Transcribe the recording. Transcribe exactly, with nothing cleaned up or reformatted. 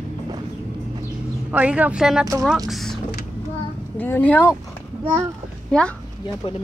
Are you gonna plant at the rocks? Do you need help? No. Yeah? Yeah, but let